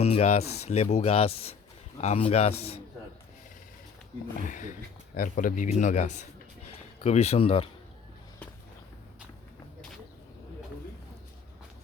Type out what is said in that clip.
গাছ, লেবু গাছ, আম গাছ, এরপরে বিভিন্ন গাছ, খুবই সুন্দর।